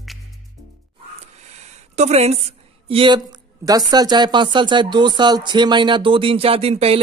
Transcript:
तो फ्रेंड्स, ये 10 साल चाहे 5 साल चाहे 2 साल 6 महीना 2 दिन 4 दिन पहले।